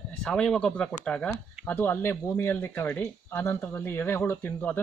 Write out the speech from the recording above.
ಸಾವಯವ ಗೊಬ್ಬರ ಕೊಟ್ಟಾಗ ಅದು ಅಲ್ಲೇ ಭೂಮಿಯಲ್ಲಿ ಕರಡಿ ಆನಂತರದಲ್ಲಿ ಎರೆಹುಳು ತಿಂದು ಅದು.